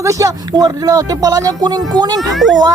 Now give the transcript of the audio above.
Guys ya. Warna kepalanya kuning-kuning.